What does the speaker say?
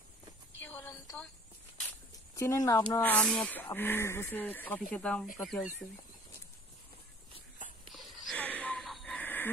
কে বলুন তো? চেনেন না আপনারা? আমি আপনি বসে কফি খেতাম কফি হাউসে।